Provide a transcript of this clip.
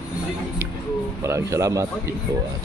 Maraming salamat din po.